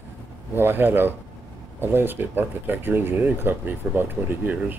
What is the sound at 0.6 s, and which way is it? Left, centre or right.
Speech, right.